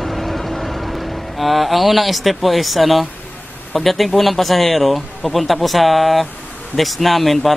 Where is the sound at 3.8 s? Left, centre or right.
Centre.